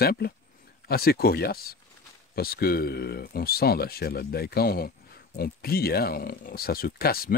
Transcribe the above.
Simple, assez coriace, parce que on sent la chair là-dedans. Et quand on plie, hein, ça se casse même.